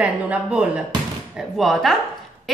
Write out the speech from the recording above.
Prendo una bowl vuota.